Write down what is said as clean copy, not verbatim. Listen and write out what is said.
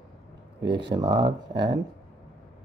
Reaction R and.